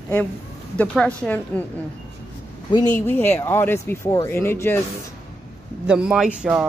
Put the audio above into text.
And depression, mm-mm. We had all this before, and it just, the mice, y'all.